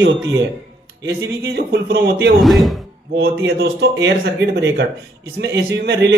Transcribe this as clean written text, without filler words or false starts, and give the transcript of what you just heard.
होती है। एसीबी की जो फुल फॉर्म होती है वो होती है दोस्तों air circuit breaker. इसमें एसीबी में रिले।